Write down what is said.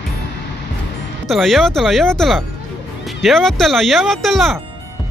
Llévatela, llévatela, llévatela. Llévatela, llévatela.